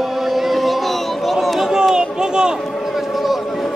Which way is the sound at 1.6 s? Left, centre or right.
Centre.